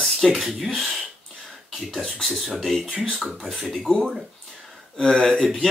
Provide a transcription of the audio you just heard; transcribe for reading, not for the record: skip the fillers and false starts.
Syagrius, qui est un successeur d'Aétius comme préfet des Gaules, eh bien,